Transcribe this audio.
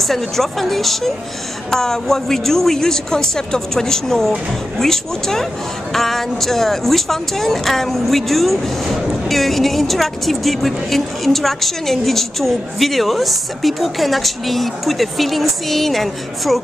Send a Drop Foundation. What we do, we use the concept of traditional wish water and wish fountain, and we do in interactive interaction and digital videos. People can actually put their feelings in and throw.